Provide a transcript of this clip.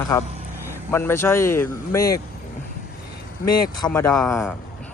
นะครับ มันไม่ใช่เมฆ เมฆธรรมดา